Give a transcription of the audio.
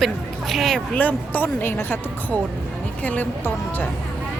เป็นแค่เริ่มต้นเองนะคะทุกคนอันนี้แค่เริ่มต้นจ้ะ